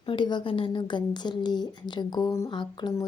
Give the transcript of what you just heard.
ನೋಡಿ, ಇವಾಗ ನಾನು ಗಂಜಲ್ಲಿ ಅಂದರೆ ಆಕಳು.